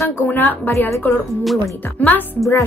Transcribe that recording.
Con una variedad de color muy bonita. Más.